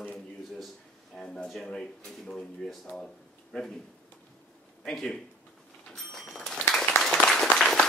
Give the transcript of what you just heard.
Million users and generate $80 million US dollar revenue. Thank you.